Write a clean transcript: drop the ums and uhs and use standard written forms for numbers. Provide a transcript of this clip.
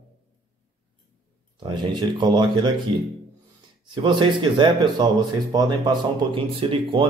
Então a gente coloca ele aqui. Se vocês quiserem, pessoal, vocês podem passar um pouquinho de silicone.